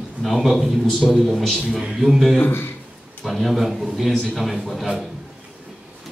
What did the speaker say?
Naomba kujibu swali la Mheshimiwa mjumbe kwa niaba ya mkurugenzi kama ifuatavyo.